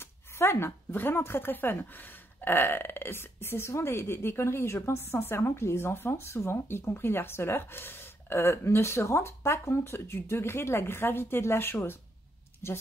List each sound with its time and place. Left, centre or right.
0.0 s speech: left